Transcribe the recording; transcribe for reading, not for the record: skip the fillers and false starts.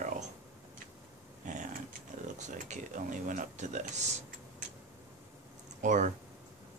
And it looks like it only went up to this. Or